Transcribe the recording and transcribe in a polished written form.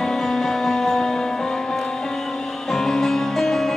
(no speech)